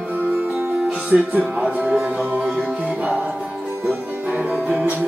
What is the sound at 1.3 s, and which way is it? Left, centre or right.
Speech, right.